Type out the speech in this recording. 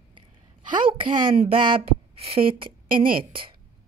How can Bab fit in it?